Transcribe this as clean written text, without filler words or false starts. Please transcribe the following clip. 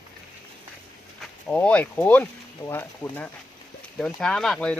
โอ้ยคุณดูฮะคุณนะ เดินช้ามากเลย